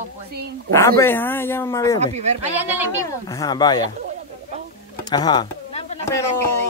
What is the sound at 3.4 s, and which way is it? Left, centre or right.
Speech, centre.